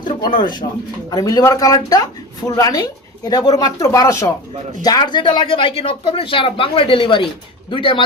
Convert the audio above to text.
1500। আর মিলিবার কালারটা full running, এটা পড়বে মাত্র 1200। যার যেটা লাগে বাইকে নক করবেন, সারা বাংলায় ডেলিভারি। দুইটা।